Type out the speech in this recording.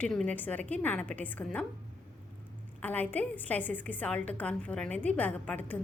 15 minutes వరకు నానబెట్టేసుకుందాం. అలా అయితే స్లైసెస్కి సాల్ట్, కార్న్ఫ్లోర్ అనేది బాగా పడుతుంది.